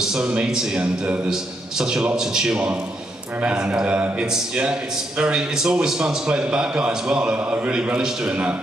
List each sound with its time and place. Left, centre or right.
0.0 s a man's voice: centre